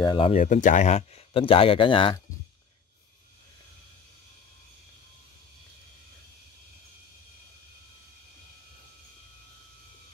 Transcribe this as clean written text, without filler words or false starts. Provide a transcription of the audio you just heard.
Làm gì tính chạy hả? Tính chạy rồi cả nhà.